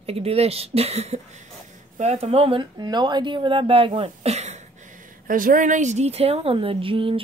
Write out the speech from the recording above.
I could do this. But at the moment, no idea where that bag went. There's very nice detail on the jeans.